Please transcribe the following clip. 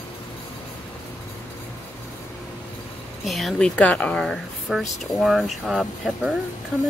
And we've got our first orange hob pepper coming.